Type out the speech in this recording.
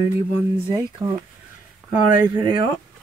Only onesie, can't open it up.